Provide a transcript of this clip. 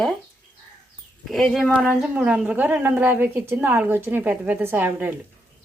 KG మూలంచి 300కో 250కి ఇచ్చింది. 4 వచ్చినాయి పెద్ద పెద్ద సావిడాలు.